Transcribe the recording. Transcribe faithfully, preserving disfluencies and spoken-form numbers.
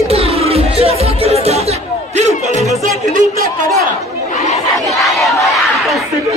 Tiro para você que não tá acabando. Então.